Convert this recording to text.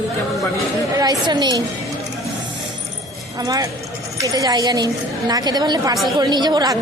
কেমন বানিয়েছে? রাইসটা নেই, আমার পেটে জায়গা নেই, না খেতে পারলে পার্সেল করে নিয়ে যাবো রাত।